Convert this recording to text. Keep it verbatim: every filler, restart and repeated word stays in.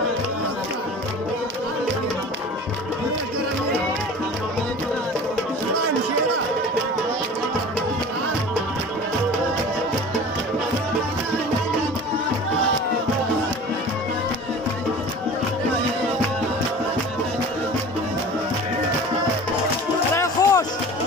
خوش.